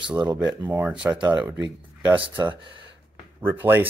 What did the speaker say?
A little bit more, and so I thought it would be best to replace.